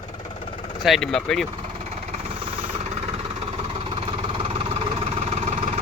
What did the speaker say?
સાઈડમાં પડ્યું.